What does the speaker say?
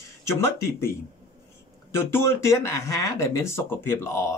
ចំណុចទី2 ទទួលទានអាហារដែលមានសុខភាពល្អ។